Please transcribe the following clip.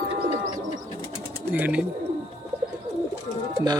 দেখে নিন।